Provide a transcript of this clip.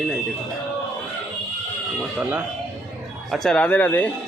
এই দেখুন আমার তলা। আচ্ছা, রাধে রাধে।